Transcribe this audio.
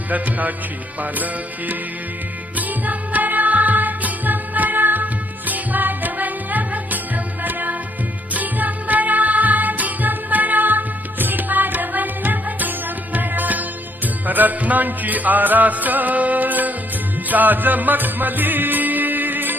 दत्ताची पालखी. दिगंबरा दिगंबरा श्रीपादवल्लभ दिगंबरा, दिगंबरा दिगंबरा श्रीपादवल्लभ दिगंबरा. रत्नांची आरास साज मखमली.